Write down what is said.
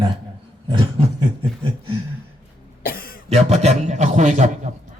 นะ เดี๋ยวป้าแตนมาคุยกับ